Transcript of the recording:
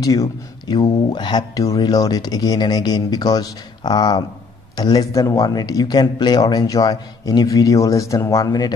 YouTube, you have to reload it again and again, because less than 1 minute you can play or enjoy any video less than 1 minute.